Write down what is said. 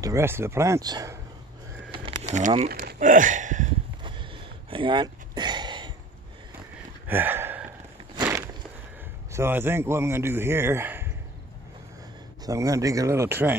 The rest of the plants. Hang on. So I think what I'm going to do here, so I'm going to dig a little trench.